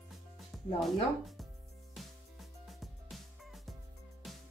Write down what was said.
l'olio,